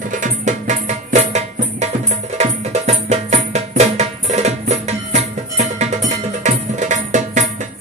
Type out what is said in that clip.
(no speech)